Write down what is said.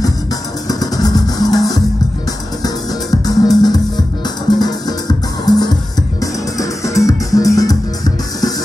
(no speech)